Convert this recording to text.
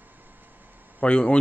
Poi